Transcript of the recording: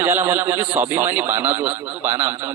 ज्याला म्हणतो की स्वाभिमानी बाणा जो असतो, तो बाणा आमच्यामध्ये.